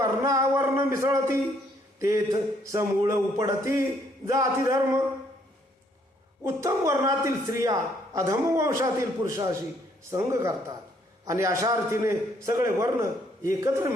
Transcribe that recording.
वर्णावर्ण मिसळती, तेथ समूळ उपडती जाती धर्म. उत्तम वर्णातील स्त्रिया अधम वंशातील पुरुषाशी संग करतात आणि अशा रीतीने सगळे वर्ण एकत्र.